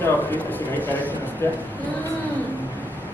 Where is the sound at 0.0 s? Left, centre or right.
Left.